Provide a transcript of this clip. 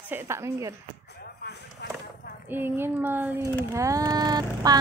Saya tak minggir. Ingin melihat.